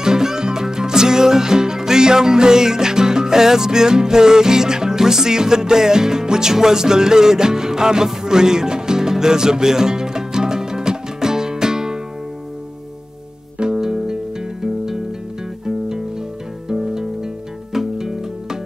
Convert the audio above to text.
Till the young maid has been paid, received the debt which was delayed, I'm afraid there's a bill.